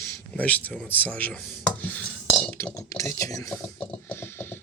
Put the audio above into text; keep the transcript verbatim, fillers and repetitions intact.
Бачите, от сажа. Тобто коптить він.